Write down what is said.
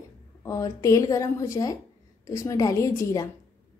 और तेल गरम हो जाए तो इसमें डालिए जीरा।